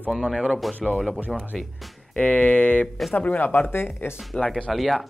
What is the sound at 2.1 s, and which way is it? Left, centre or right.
Speech, left.